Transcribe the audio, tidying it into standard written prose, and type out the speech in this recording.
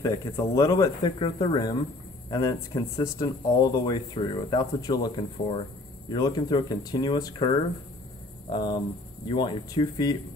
Thick. It's a little bit thicker at the rim, and then it's consistent all the way through. That's what you're looking for. You're looking through a continuous curve. You want your 2 feet.